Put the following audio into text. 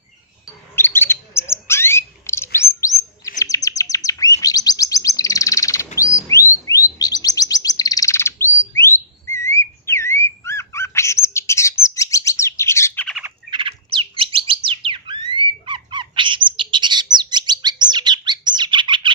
(no speech)